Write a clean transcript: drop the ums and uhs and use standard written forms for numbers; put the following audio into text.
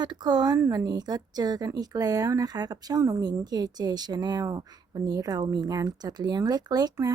ทุกคนวันนี้ก็เจอกันอีกแล้วนะคะ กับช่องหนุ่งหนิง KJ Channel วันนี้เรามีงานจัดเลี้ยงเล็กๆนะ